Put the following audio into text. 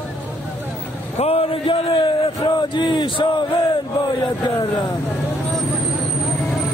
کارگر اخراجی شاغل باید گردد.